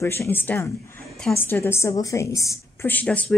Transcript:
Operation is done. Test the servo face. Push the switch.